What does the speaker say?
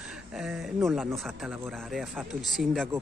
Non l'hanno fatta lavorare, ha fatto il sindaco.